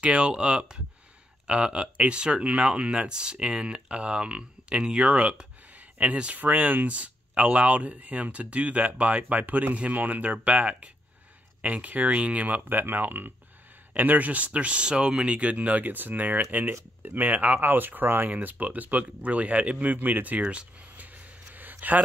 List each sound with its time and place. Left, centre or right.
0.0 s speech: right
12.6 s speech: right